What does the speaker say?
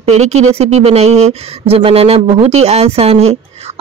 पेड़े की रेसिपी बनाई है जो बनाना बहुत ही आसान है।